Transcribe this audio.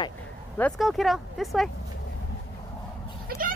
Right, let's go, kiddo. This way.